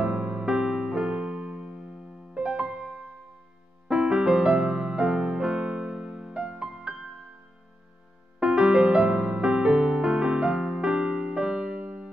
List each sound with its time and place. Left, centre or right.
0.0 s music: centre
2.4 s music: right
3.9 s music: centre
8.4 s music: centre